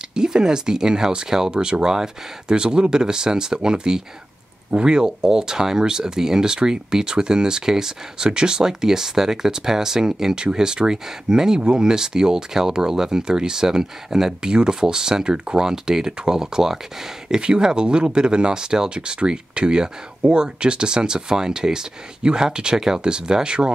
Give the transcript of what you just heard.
Even as the in-house calibers arrive, there's a little bit of a sense that one of the real all-timers of the industry beats within this case. So just like the aesthetic that's passing into history, many will miss the old caliber 1137 and that beautiful centered grand date at 12 o'clock. If you have a little bit of a nostalgic streak to you, or just a sense of fine taste, you have to check out this Vacheron.